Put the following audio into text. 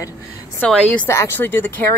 So I used to actually do the carry.